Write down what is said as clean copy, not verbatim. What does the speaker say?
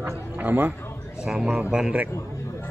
Sama? Sama bandrek.